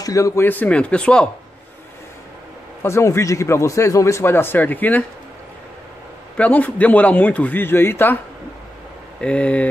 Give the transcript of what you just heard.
Compartilhando conhecimento. Pessoal, fazer um vídeo aqui pra vocês, vamos ver se vai dar certo aqui, né? Pra não demorar muito o vídeo aí, tá?